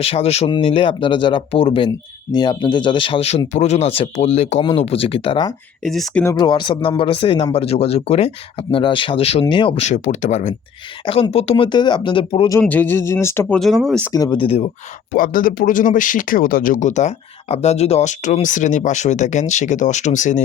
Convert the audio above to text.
Suggestion নিলে আপনারা যারা পড়বেন নিয়ে আপনাদের যাদের সাজেশন প্রয়োজন আছে, পড়লে কমন উপযোগী, তারা এই যে স্ক্রিনের উপরে হোয়াটসঅ্যাপ নাম্বার আছে, এই নাম্বারে যোগাযোগ করে আপনারা সাজেশন নিয়ে অবশ্যই পড়তে পারবেন। এখন প্রথমত আপনাদের প্রয়োজন যে যে জিনিসটা প্রয়োজন হবে স্ক্রিনের উপর দিয়ে দেবো। আপনাদের প্রয়োজন হবে শিক্ষাগত যোগ্যতা। আপনার যদি অষ্টম শ্রেণী পাশ হয়ে থাকেন, সেক্ষেত্রে অষ্টম শ্রেণী।